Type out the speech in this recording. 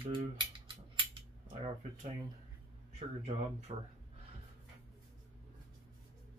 Do AR-15 trigger job for.